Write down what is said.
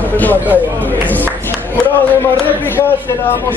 Batalla. Jurado de más réplica, se la damos.